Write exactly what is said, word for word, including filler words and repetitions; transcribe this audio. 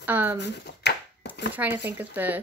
Um, I'm trying to think of the